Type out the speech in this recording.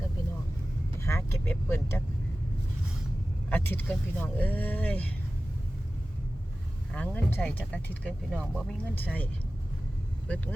ด้อพี่น้อง หาเก็บแอปเปิลจัก อาทิตย์กันพี่น้องเอ้ย หาเงินใช้จักอาทิตย์กันพี่น้องบ่มีเงินใช้ เบิดเงิน